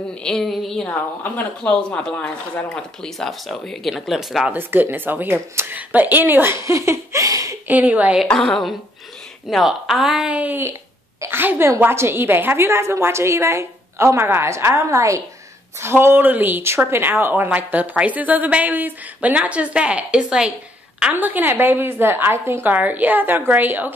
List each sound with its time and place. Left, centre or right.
0.2 s a woman's voice: centre
4.5 s a woman's voice: right
6.6 s speech: right
7.2 s a sound: right
7.6 s a woman's voice: right
8.3 s a woman's voice: centre
10.4 s a woman's voice: right
15.8 s a woman's voice: right; by 20.5 s centre
21.1 s a woman's voice: right